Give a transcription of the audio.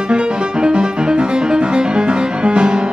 (no speech)